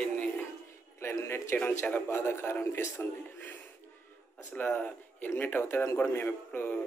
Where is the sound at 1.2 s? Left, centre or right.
Left.